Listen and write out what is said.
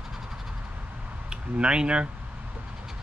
Niner.